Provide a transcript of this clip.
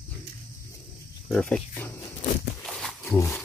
Perfect. Oh.